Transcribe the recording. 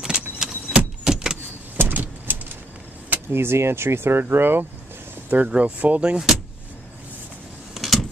Easy entry third row. Third row folding.